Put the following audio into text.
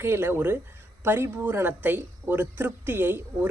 வாழ்க்கையில் ஒரு பரிபூரணத்தை, ஒரு திருப்தியை, ஒரு